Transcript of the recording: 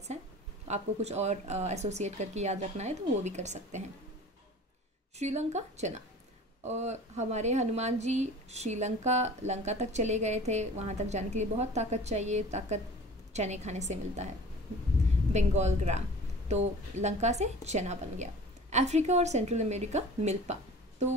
हैं। आपको कुछ और एसोसिएट करके याद रखना है तो वो भी कर सकते हैं। श्रीलंका चना, और हमारे हनुमान जी श्रीलंका लंका तक चले गए थे, वहाँ तक जाने के लिए बहुत ताकत चाहिए, ताकत चने खाने से मिलता है। बंगाल ग्राम, तो लंका से चना बन गया। अफ्रीका और सेंट्रल अमेरिका मिल्पा, तो।